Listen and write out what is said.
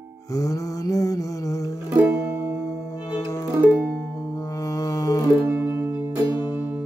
Na, na, na, na.